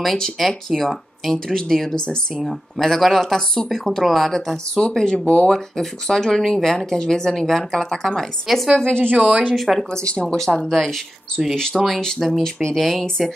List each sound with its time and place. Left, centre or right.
0.4 s speech: centre
4.7 s speech: centre
5.5 s speech: centre
8.7 s speech: left
9.1 s speech: right
9.5 s speech: centre